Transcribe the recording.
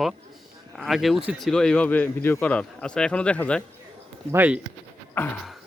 আগে উচিত ছিল এইভাবে ভিডিও করার। আচ্ছা, এখনও দেখা যায় ভাই।